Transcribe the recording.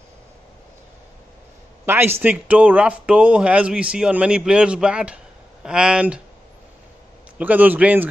Nice thick toe, rough toe, as we see on many players' bat. And look at those grains.